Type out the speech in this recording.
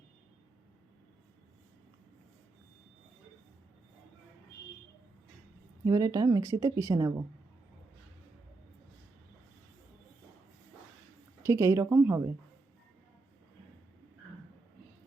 এবার এটা মিক্সিতে পিষে নেব। ঠিক এই রকম হবে।